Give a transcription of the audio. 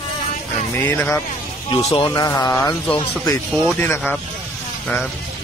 แห่งนี้นะครับ อยู่โซนอาหารโซนสตรีทฟู้ดนี่นะครับ นะ